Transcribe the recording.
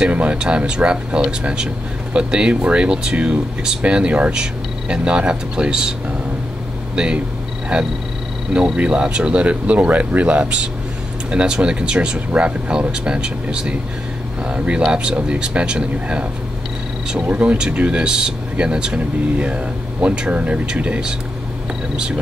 Same amount of time as rapid palatal expansion, but they were able to expand the arch and not have to place, they had no relapse or little relapse, and that's one of the concerns with rapid palatal expansion is the relapse of the expansion that you have. So we're going to do this again. That's going to be one turn every 2 days, and we'll see what